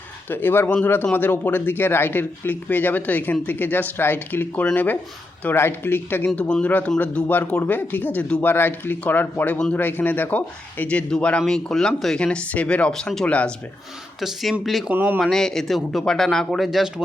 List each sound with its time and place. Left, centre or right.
0.3 s speech: left; by 14.8 s centre
14.9 s speech: right
15.2 s speech: centre